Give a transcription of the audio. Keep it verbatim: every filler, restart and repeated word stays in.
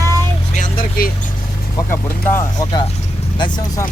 మీ అందరికీ ఒక బృందా ఒక నరసింహస్వామి.